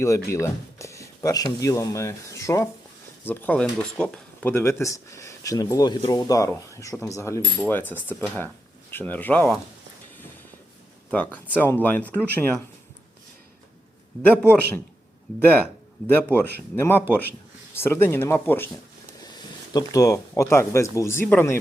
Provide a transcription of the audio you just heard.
Біле-біле. Першим ділом ми що? Запхали ендоскоп, подивитись, чи не було гідроудару і що там взагалі відбувається з ЦПГ. Чи не ржава. Так, це онлайн включення. Де поршень? Де? Де поршень? Нема поршня. Всередині нема поршня. Тобто, отак весь був зібраний.